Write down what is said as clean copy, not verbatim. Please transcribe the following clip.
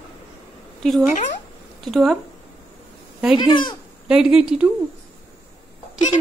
टीटू आप, टीटू आप, लाइट गई, लाइट गई टीटू, टीटू।